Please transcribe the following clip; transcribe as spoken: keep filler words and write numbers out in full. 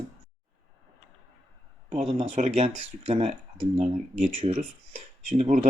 Bu adımdan sonra Gentics yükleme adımlarına geçiyoruz. Şimdi burada.